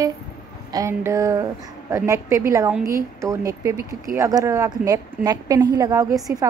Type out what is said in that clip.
And neck पे भी लगाऊंगी, तो नेक पे भी, क्योंकि अगर आप नेक पे नहीं लगाओगे, सिर्फ।